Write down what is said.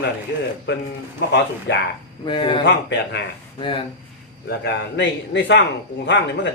แล้วนี่คือเพิ่นมาขอสูบยา แม่น กรุงท่อง85 แม่น แล้วก็ในซ่องกรุงท่องนี่มันก็